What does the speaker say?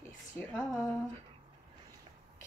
Yes, you are.